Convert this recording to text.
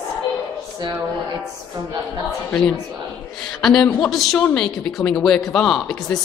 So it's from that section Brilliant. As well. And what does Sean make of becoming a work of art? Because there's